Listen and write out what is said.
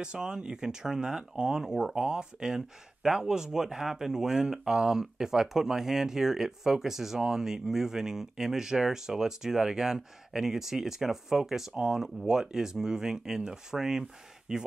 On, you can turn that on or off, and that was what happened when if I put my hand here, it focuses on the moving image there. So let's do that again, and you can see it's going to focus on what is moving in the frame. You've